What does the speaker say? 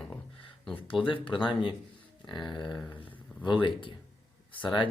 Ну, плоди, принаймні, великі. Середні.